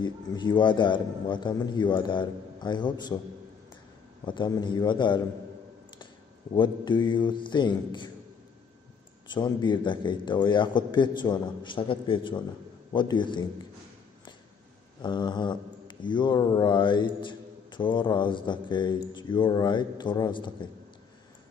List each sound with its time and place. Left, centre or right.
0.0 s speech: centre
4.3 s speech: centre
6.5 s speech: centre
9.3 s speech: centre
15.0 s speech: centre